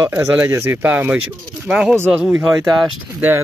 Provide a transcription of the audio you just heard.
Ez a legyező pálma is már hozza az új hajtást, de